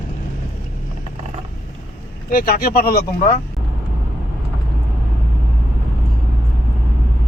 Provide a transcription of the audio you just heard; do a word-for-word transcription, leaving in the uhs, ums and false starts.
এ কাকে পাঠালে তোমরা?